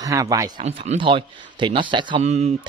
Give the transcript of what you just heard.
vài sản phẩm thôi thì nó sẽ không.